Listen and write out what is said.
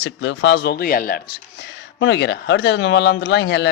Sıklığı fazla olduğu yerlerdir. Buna göre haritada numaralandırılan yerler.